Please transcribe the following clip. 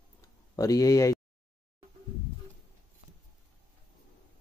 और यही।